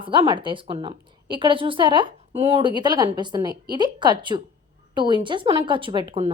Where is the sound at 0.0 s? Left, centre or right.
Centre.